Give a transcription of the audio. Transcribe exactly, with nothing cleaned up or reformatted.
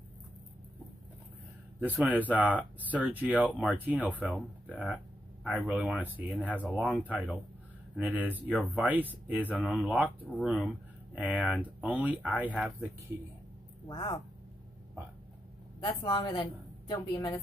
This one is a Sergio Martino film that I really want to see, and it has a long title, and it is Your Vice is an Unlocked Room, and Only I Have the Key. Wow. But that's longer than Don't Be a Menace.